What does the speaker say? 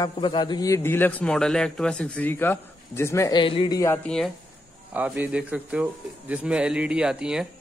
आपको बता दूं कि ये डीलक्स मॉडल है एक्टिवा 6G का, जिसमें LED आती है, आप ये देख सकते हो, जिसमें LED आती है।